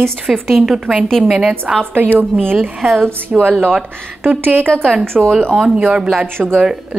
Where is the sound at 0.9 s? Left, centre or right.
Centre.